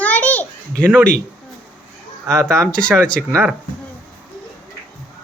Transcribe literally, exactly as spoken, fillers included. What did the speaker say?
घेनोडी. आता आमच्या शाळेत शिकणार.